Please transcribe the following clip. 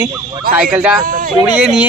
সাইকেলটা উড়িয়ে নিয়ে।